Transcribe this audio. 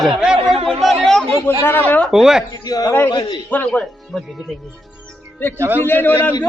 બોલતા ના ભાઈ હો. ઓવે. હવે બોલો, બોલો. બસ ભેગી થઈ ગઈ. એક ચીઠી લઈને ઓલા.